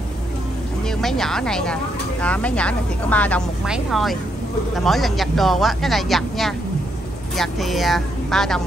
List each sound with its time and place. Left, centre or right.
0.8 s a woman's voice: centre